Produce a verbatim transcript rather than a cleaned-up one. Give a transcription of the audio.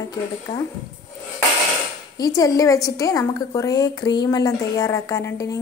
എടുക്കാം. ഈ ജെല്ല് വെച്ചിട്ട് നമുക്ക് കുറേ ക്രീമെല്ലാം തയ്യാറാക്കാനുണ്ട്.